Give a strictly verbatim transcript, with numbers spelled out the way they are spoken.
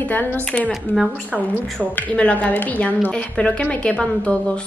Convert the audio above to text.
Y tal, no sé, me, me ha gustado mucho y me lo acabé pillando. Espero que me quepan todos.